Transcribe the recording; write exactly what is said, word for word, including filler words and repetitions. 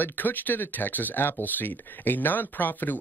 Led Kuchta to Texas Appleseed, a nonprofit who